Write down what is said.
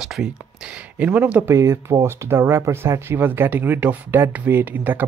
Week. In one of the posts, the rapper said she was getting rid of dead weight in the